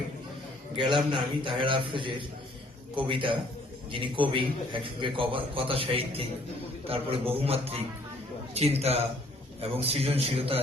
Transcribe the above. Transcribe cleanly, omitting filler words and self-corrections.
গেলাম না আমি তাহেরা আফরোজের কবিতা, যিনি কবি, একসঙ্গে কথা সাহিত্যিক, তারপরে বহুমাত্রিক চিন্তা এবং সৃজনশীলতা।